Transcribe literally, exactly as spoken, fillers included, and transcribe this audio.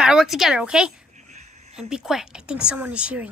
Gotta work together, okay? And be quiet. I think someone is hearing.